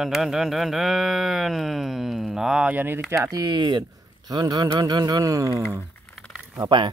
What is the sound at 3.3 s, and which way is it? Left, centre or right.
Speech, right.